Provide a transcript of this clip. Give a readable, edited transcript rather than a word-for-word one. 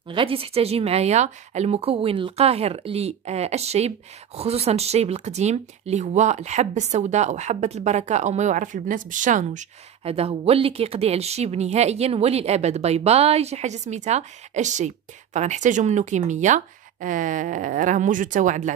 غادي تحتاجي معايا المكون القاهر للشيب، خصوصا الشيب القديم اللي هو الحبة السوداء أو حبه البركة أو ما يعرف البنات بالشانوج. هذا هو اللي كيقضي على الشيب نهائيا وللابد، bye bye شي حاجة سميتها الشيب. فغنحتاجو منه كمية، راه موجود تا عند.